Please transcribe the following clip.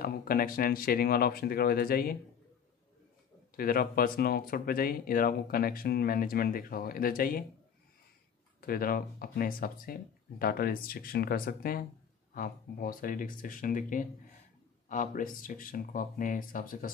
आपको connection and sharing वाला option दिख रहा होगा, इधर जाइए। तो इधर आप पर्सनल हॉटस्पॉट पे जाइए, इधर आपको कनेक्शन मैनेजमेंट दिख रहा होगा, इधर जाइए। तो इधर आप अपने हिसाब से डाटा रिस्ट्रिक्शन कर सकते हैं। आप बहुत सारी रिस्ट्रिक्शन दिख रही है, आप रिस्ट्रिक्शन को अपने हिसाब से।